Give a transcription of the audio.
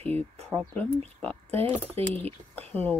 Few problems, but there's the claw.